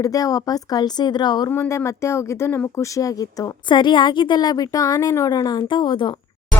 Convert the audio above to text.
ಬಿಡದೆ ವಾಪಸ್ ಕಳ್ಸಿದ್ರು. ಅವ್ರ ಮುಂದೆ ಮತ್ತೆ ಹೋಗಿದ್ದು ನಮಗೆ ಖುಷಿಯಾಗಿತ್ತು. ಸರಿ, ಆಗಿದ್ದೆಲ್ಲ ಬಿಟ್ಟು ಆನೆ ನೋಡೋಣ ಅಂತ ಹೋದೋ.